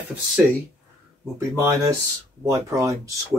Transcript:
F of c will be minus y prime squared.